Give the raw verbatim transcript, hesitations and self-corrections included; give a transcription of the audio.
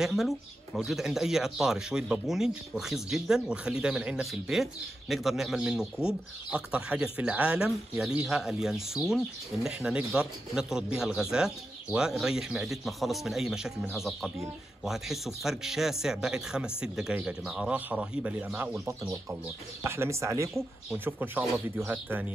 نعمله موجود عند اي عطار، شوية بابونج ورخيص جدا، ونخليه دايما عندنا في البيت، نقدر نعمل منه كوب. أكتر حاجة في العالم يليها اليانسون، ان إحنا نقدر نطرد بيها الغازات ونريح معدتنا خالص من اي مشاكل من هذا القبيل، وهتحسوا بفرق شاسع بعد خمس ست دقائق يا جماعة، راحة رهيبة للامعاء والبطن والقولون. أحلى مسا عليكم، ونشوفكم ان شاء الله فيديوهات ثانية.